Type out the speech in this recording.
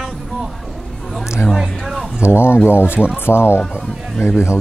You know, the long balls went foul, but maybe he'll